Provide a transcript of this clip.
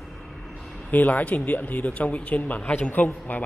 Ghế lái chỉnh điện thì được trang bị trên bản 2.0 và.